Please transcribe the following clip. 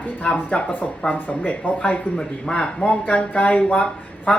ที่ทำจะประสบความสำเร็จเพราะไพ่ขึ้นมาดีมาก มองการไกลว่าความ